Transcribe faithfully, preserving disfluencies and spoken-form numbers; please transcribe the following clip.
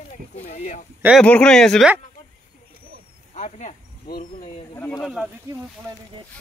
এই বৰষুণ আহি আছে বে।